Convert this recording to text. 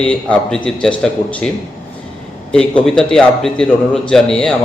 আবৃত্তির চেষ্টা করছি। এই কবিতাটি আবৃত্তির অনুরোধ জানিয়ে।